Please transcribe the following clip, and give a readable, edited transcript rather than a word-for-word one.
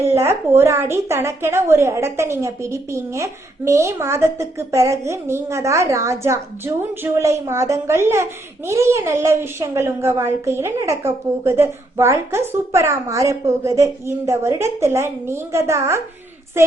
போராடி தனக்கென ஒரு இடத்தை நீங்க பிடிப்பீங்க. மே மாதத்துக்கு பிறகு நீங்க தான் ராஜா. ஜூன் ஜூலை மாதங்கள்ல நிறைய நல்ல விஷயங்கள் உங்க வாழ்க்கையில நடக்க போகுது. வாழ்க்கை சூப்பரா மாறப்போகுது. இந்த வருடத்துல நீங்க தான்.